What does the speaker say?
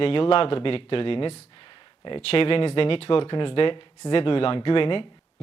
Yıllardır biriktirdiğiniz, çevrenizde, network'ünüzde size duyulan güveni.